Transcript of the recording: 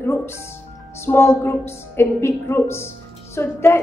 Groups, small groups and big groups. So that